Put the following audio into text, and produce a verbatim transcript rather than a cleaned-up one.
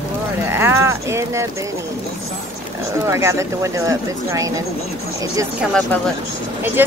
Florida, out in the boonies. Oh, I gotta let the window up. It's raining. It just come up a little. It just.